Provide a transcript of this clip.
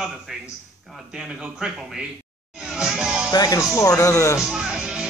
Other things. God damn it, he'll cripple me. Back in Florida, the